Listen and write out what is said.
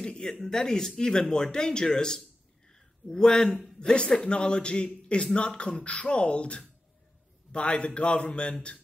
That is even more dangerous when this technology is not controlled by the government.